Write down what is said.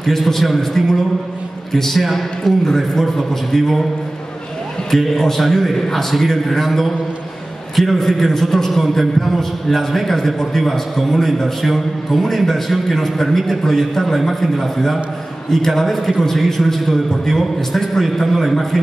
Que esto sea un estímulo, que sea un refuerzo positivo, que os ayude a seguir entrenando. Quiero decir que nosotros contemplamos las becas deportivas como una inversión que nos permite proyectar la imagen de la ciudad, y cada vez que conseguís un éxito deportivo estáis proyectando la imagen.